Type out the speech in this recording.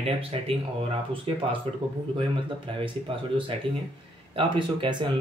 App setting और आप उसके पासवर्ड को भूल गए, मतलब प्राइवेसी पासवर्ड जो सेटिंग है, आप इसको कैसे।